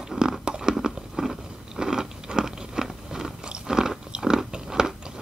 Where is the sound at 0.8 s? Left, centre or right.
Centre.